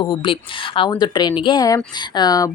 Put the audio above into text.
ಹುಬ್ಳಿ ಆ ಒಂದು ಟ್ರೈನಿಗೆ.